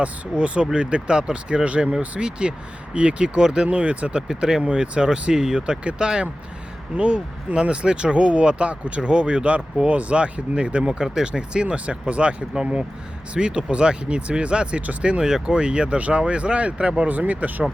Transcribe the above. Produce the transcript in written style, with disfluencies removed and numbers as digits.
Уособлюють диктаторські режими у світі і які координуються та підтримуються Росією та Китаєм, ну, нанесли чергову атаку, черговий удар по західних демократичних цінностях, по західному світу, по західній цивілізації, частиною якої є держава Ізраїль. Треба розуміти, що